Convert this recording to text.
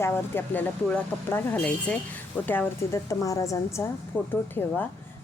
त्यावरती आपल्याला पिवळा कपडा घालायचा आहे व त्यावरती दत्त महाराजांचा फोटो ठेवा.